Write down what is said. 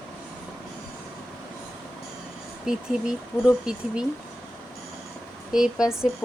পৃথিবী, পুরো পৃথিবী। এই পাশে।